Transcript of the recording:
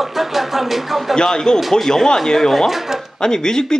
야, 이거 거의 영화 아니에요, 영화? 아니, 뮤직비디오.